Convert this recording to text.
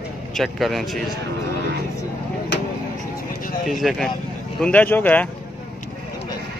Check कर रहे हैं चीज़ देख रहे हैं। रुंदा चौक है।